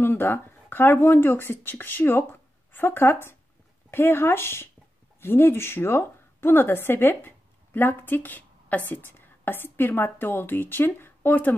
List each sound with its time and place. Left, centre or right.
0.0 s a woman's voice: left